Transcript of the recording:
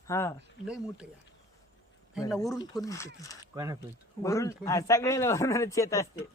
हा. लय मोठं यार, त्यांना वरून फोन येतो. कोणाकडून? वरून. सगळ्याला वरूनच येत असते.